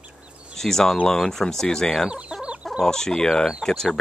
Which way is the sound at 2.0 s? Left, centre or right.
Right.